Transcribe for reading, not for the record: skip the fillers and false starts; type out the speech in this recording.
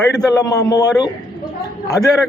పైడితల్లమ్మ అమ్మవారు. అదే.